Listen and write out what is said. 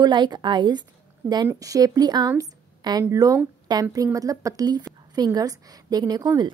Like eyes, then shapely arms and long tapering मतलब पतली fingers देखने को मिलती।